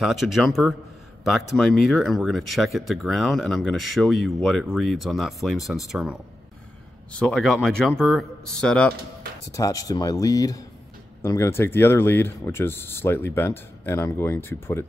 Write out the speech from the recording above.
Attach a jumper back to my meter, and we're gonna check it to ground, and I'm gonna show you what it reads on that FlameSense terminal. So I got my jumper set up. It's attached to my lead. Then I'm gonna take the other lead, which is slightly bent, and I'm going to put it